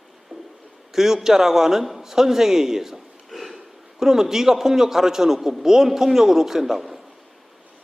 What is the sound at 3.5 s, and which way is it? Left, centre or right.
A man's voice, centre.